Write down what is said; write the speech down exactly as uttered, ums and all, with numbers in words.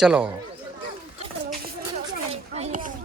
ચલો.